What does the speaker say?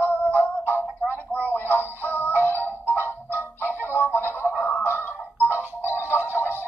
The kind of growing fur. Keep you warm when it's. Don't you wish?